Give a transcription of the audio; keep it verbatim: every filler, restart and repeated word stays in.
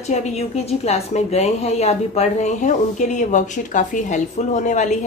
बच्चे अभी UKG class में गए हैं या अभी पढ़ रहे हैं, उनके लिए वर्कशीट काफ़ी हेल्पफुल होने वाली है।